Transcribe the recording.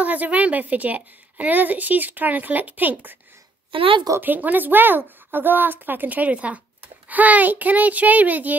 Has a rainbow fidget, and I love that she's trying to collect pinks. And I've got a pink one as well. I'll go ask if I can trade with her. Hi, can I trade with you?